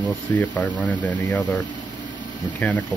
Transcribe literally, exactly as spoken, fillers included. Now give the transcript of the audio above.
We'll see if I run into any other mechanical.